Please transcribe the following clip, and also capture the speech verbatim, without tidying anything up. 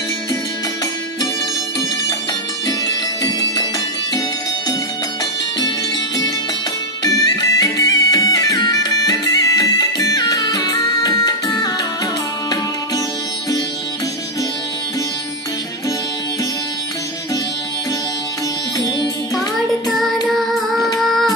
जो मी पाडताना.